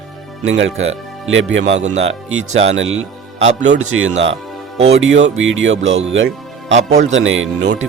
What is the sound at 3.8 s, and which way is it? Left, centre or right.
Speech, right.